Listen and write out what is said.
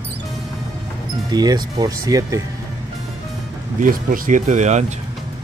10 por 7. 10 por 7 de ancho.